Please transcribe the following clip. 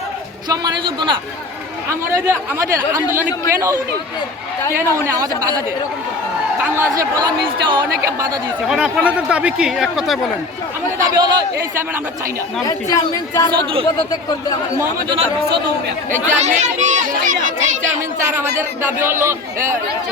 সম্মানের যোগ্য না। আমাদের আন্দোলনে কেন উনি আমাদের বাধা দেয়? বাংলাদেশের প্রধান মিনিস্টার অনেকে বাধা দিয়েছে। এখন আপনাদের দাবি কি, এক কথায় বলেন। আমাদের দাবি হলো এই চেয়ারম্যান আমরা চাই না। নাম কি? সদরুল মোহাম্মদ জনাব সদরুল মিয়া। এই চেয়ারম্যান স্যার, আমাদের দাবি হলো।